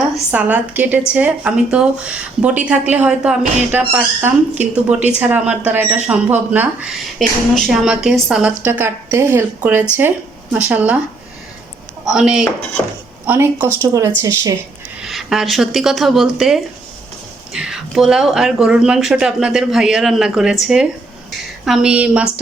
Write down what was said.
সালাদ কেটেছে। আমি তো বটি থাকলে হয়তো আমি এটা পারতাম, কিন্তু বটি ছাড়া আমার দ্বারা এটা সম্ভব না। এই জন্য সে আমাকে সালাদটা কাটতে হেল্প করেছে। মাশাআল্লাহ, অনেক অনেক কষ্ট করেছে সে। আর সত্যি কথা বলতে পোলাও আর গরুর মাংসটা আপনাদের ভাইয়া রান্না করেছে। আমি মাছটা।